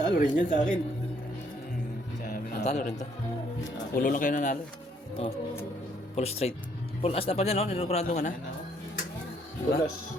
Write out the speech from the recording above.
Talo rin yan sa akin. Sabi na. Natalo rin to. Ulo lang kayo nanalo. Oh. Full straight. Full as na pa dyan, oh. Ninukurado ka na. Yan ako. Diba? Pulas.